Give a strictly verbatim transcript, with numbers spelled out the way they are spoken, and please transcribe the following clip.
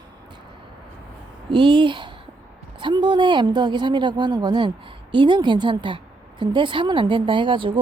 이 삼분의 m 더하기 삼이라고 하는 거는 이는 괜찮다. 근데 삼은 안 된다 해가지고.